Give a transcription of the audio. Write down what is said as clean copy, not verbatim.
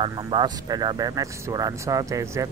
Membahas sepeda BMX Turanza TZ